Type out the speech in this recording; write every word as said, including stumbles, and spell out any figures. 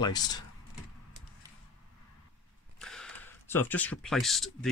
Replaced. So I've just replaced the